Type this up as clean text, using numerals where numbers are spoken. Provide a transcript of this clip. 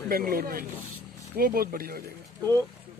बेंगलोर में, वो बहुत बढ़िया हो जाएगा। तो।